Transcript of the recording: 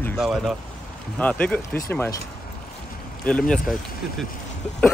Давай, давай. А, ты снимаешь? Или мне сказать? Ты.